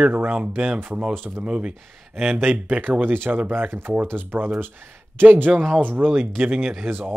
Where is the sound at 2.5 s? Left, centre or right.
Right.